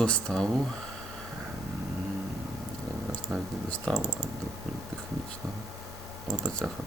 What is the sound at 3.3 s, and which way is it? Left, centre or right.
Speech, right.